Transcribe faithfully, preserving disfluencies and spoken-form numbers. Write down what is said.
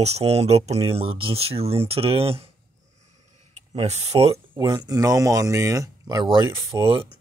Almost wound up in the emergency room today. My foot went numb on me, my right foot.